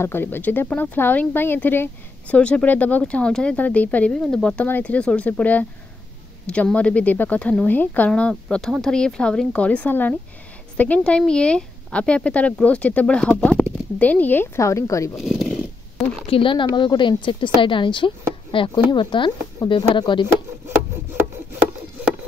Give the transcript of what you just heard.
କରିବ। ଯଦି ଆପଣ ଫ୍ଲାୱାରିଂ ପାଇଁ ଏଥିରେ ସୋରିଷ ପିଡ଼ିଆ ଦେବାକୁ ଚାହୁଁଛନ୍ତି, ତାହେଲେ ଦେଇପାରିବେ, କିନ୍ତୁ ବର୍ତ୍ତମାନ ଏଥିରେ ସୋରିଷ ପିଡ଼ିଆ ଜମାରୁ ବି ଦେବା କଥା ନୁହେଁ, କାରଣ ପ୍ରଥମ ଥର ଇଏ ଫ୍ଲାୱାରିଂ କରିସାରିଲାଣି। ସେକେଣ୍ଡ ଟାଇମ୍ ଇଏ ଆପେ ଆପେ ତା'ର ଗ୍ରୋଥ୍ ଯେତେବେଳେ ହେବ, ଦେନ୍ ଇଏ ଫ୍ଲାୱାରିଂ କରିବ। ମୁଁ କିଲର ନାମକ ଗୋଟେ ଇନସେକ୍ଟିସାଇଡ଼୍ ଆଣିଛି, ଆଉ ୟାକୁ ହିଁ ବର୍ତ୍ତମାନ ମୁଁ ବ୍ୟବହାର କରିବି।